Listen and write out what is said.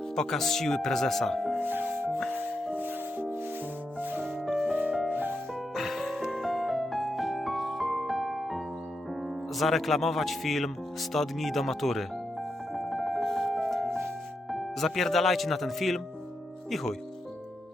Pokaz siły prezesa. Zareklamować film 100 dni do matury. Zapierdalajcie na ten film i chuj.